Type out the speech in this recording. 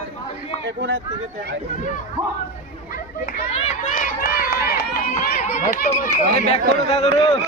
अरे बॅक करू का करू?